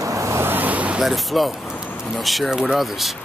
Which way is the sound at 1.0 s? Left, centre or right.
Centre.